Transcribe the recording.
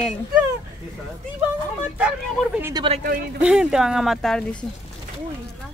Te van a matar, mi amor. Venite para acá, venite para acá. Te van a matar, dice. Uy.